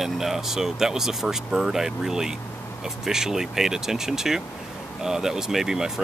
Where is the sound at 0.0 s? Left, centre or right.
Centre.